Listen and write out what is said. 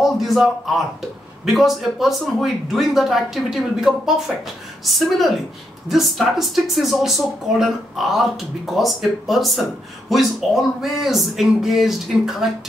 All these are art, because a person who is doing that activity will become perfect. Similarly, this statistics is also called an art because a person who is always engaged in collecting